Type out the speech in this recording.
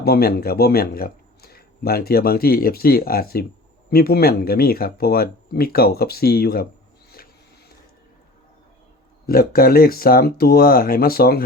บ่แม่นก็บ่แม่นครับ บางเทียบางที่ FC อาจสิมีผู้แม่นก็มีครับ เพราะว่ามีเก้ากับ4อยู่ครับ แล้วก็เลข3ตัวให้มา2